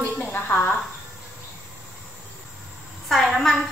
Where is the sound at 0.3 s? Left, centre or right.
Left.